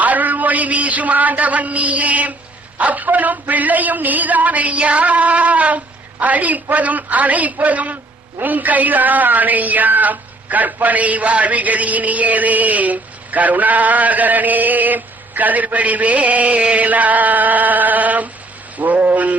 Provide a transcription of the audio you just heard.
அருள் ஒளி வீசும் ஆண்டவன் நீயே, அப்பனும் பிள்ளையும் நீதானையா, அழிப்பதும் அணைப்பதும் உன் கைதானையா, கற்பனை வாழ்விகதி நீயேவே கருணாகரனே கதிர்வடி வேலா. ஓம்.